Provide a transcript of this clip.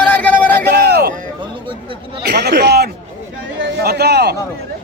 কতক্ষণ? কত?